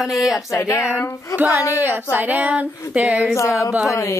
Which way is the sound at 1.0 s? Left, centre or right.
Left.